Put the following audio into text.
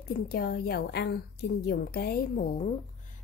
Trinh cho dầu ăn, Trinh dùng cái muỗng.